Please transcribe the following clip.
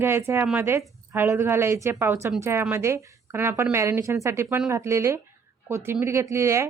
घ्यायचं यामध्येच हळद घालायची पाव चमचा यामध्ये, कारण आपण मॅरिनेशनसाठी पण घातलेले. कोथिंबीर घेतलेली आहे.